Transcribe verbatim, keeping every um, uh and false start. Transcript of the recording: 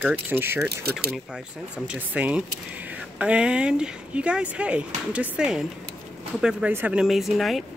Skirts and shirts for twenty-five cents. I'm just saying. And you guys, hey, I'm just saying. Hope everybody's having an amazing night.